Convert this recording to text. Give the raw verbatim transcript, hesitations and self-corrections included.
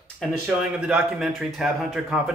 And the showing of the documentary Tab Hunter Confidential.